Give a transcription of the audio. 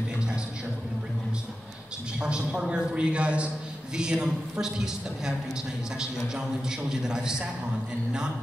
Fantastic trip. We're going to bring home some hardware for you guys. The first piece that we have for you tonight is actually a John Williams trilogy that I've sat on and not